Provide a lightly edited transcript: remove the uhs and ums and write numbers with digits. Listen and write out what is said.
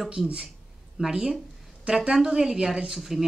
XV. María, tratando de aliviar el sufrimiento.